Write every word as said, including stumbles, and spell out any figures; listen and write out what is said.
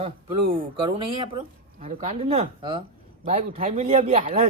પેલું કરવું નહીં આપણું? મારું કાંડ ને. હા. બાઈક ઉઠાઈ મેલી બી હાલ.